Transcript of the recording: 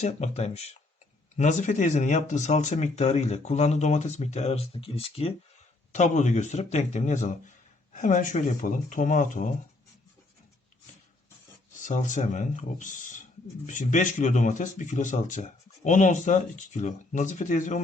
Yapmaktaymış. Nazife teyzenin yaptığı salça miktarı ile kullandığı domates miktarı arasındaki ilişkiyi tabloda gösterip denklemini yazalım. Hemen şöyle yapalım. Tomato salça hemen. Ops. Şimdi 5 kilo domates, 1 kilo salça. 10 olsa 2 kilo. Nazife teyze.